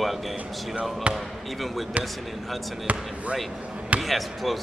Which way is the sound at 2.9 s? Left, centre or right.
Right.